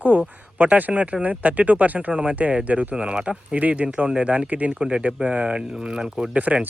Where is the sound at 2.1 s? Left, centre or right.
Right.